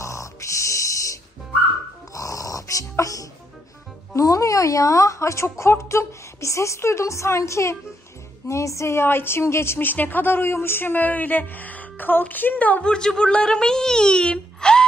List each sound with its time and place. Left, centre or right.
0.0 s a sound: left
2.1 s dog: left
4.1 s a woman's voice: left; by 14.9 s centre